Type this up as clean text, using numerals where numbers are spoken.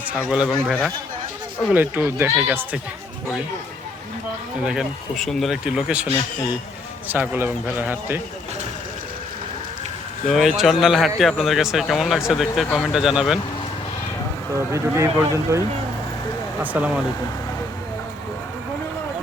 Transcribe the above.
ছাগল এবং ভেড়া, ওগুলো একটু দেখাই কাছ থেকে করি। দেখেন খুব সুন্দর একটি লোকেশনে এই ছাগল এবং ভেড়ার হাটটি। তো এই চরনালা হাটটি আপনাদের কাছে কেমন লাগছে দেখতে কমেন্টে জানাবেন। তো ভিডিওটি এই পর্যন্তই। আসসালামু আলাইকুম।